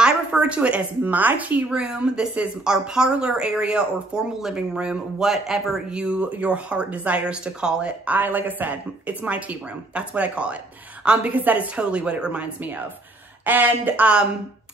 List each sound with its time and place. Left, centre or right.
0.0 s a woman's voice: centre
1.7 s a woman's voice: centre
5.9 s a woman's voice: centre
8.1 s a woman's voice: right
13.5 s speech: right